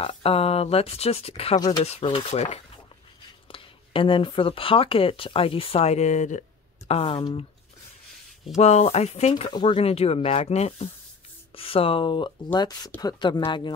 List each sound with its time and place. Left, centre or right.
0.0 s speech: left
8.5 s speech: left